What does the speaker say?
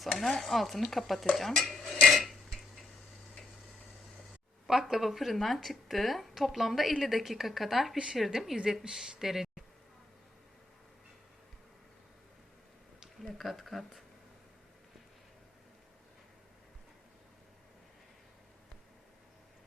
Sonra altını kapatacağım. Baklava fırından çıktı. Toplamda 50 dakika kadar pişirdim. 170 derece. Şöyle kat kat.